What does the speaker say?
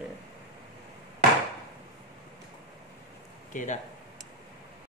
Okey dah.